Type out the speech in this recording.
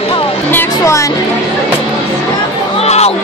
Next one. Oh!